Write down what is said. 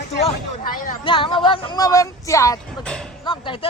ตัวเนี่ยมาเบิ่งมาเบิ่งเสีย น้องไตเติ้ล